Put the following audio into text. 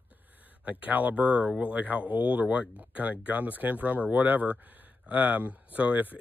like caliber or what, like how old or what kind of gun this came from or whatever. So if